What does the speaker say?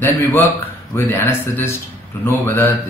Then we work with the anesthetist to know whether the